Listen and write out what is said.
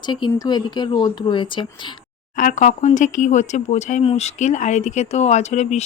কিন্তু এদিকে রোদ রয়েছে। আর কখন যে কি হচ্ছে বোঝাই মুশকিল। আর এদিকে তো অঝরে বৃষ্টি।